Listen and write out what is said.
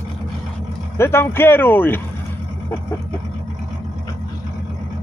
Ty tam kieruj!